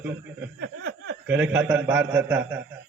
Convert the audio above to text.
ઘરે ખાતા ને બહાર જતા.